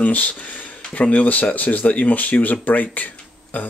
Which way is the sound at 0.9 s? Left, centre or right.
Left.